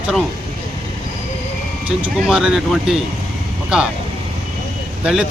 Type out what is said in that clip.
సంవత్సరం చెంచుకుమార్ అనేటువంటి ఒక దళిత.